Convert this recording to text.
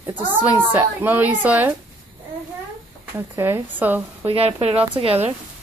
It's a swing set. Remember you saw it? Uh-huh. Okay, so we got to put it all together.